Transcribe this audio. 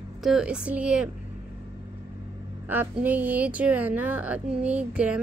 तो इसलिए आपने ये जो है ना अपनी।